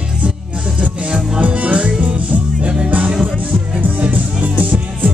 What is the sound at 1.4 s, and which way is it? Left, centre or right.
Music, right.